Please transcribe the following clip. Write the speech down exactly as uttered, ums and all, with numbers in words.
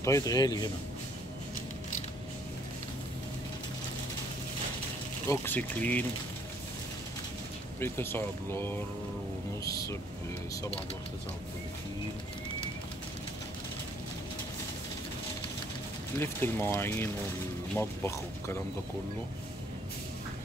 تايد غالي هنا. OxiClean بتسعة دولار ونص، بسبعة دولار تسعة وتلاتين. لفت المواعين والمطبخ والكلام ده كله.